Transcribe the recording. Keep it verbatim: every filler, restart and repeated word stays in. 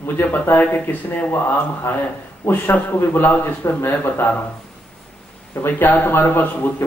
मुझे पता है कि किसने वो आम खाए, उस शख्स को भी बुलाओ जिस पे मैं बता रहा हूँ कि भाई क्या है तुम्हारे पास सबूत के।